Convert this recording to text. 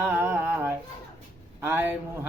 আয়।